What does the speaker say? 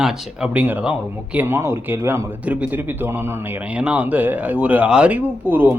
ஆச்சு அப்படிங்கிறதான் ஒரு முக்கியமான ஒரு கேள்வியாக நமக்கு திருப்பி திருப்பி தோணணும்னு நினைக்கிறேன். ஏன்னா வந்து ஒரு அறிவுபூர்வம்.